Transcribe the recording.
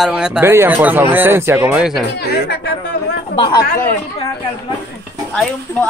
Brillan por su ausencia, como dicen. Hay un